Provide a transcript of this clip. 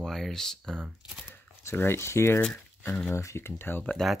Wires. So right here, I don't know if you can tell, but that's